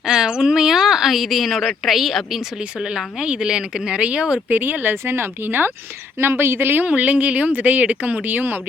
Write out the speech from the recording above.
உண்மையாக இது என்னோடய ட்ரை அப்படின்னு சொல்லி சொல்லலாங்க. இதில் எனக்கு நிறைய ஒரு பெரிய லெசன் அப்படின்னா, நம்ம இதுலேயும் முள்ளங்கிலையும் விதை எடுக்க முடியும்.